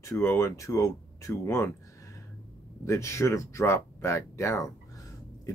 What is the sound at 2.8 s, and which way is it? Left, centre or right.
Speech, left.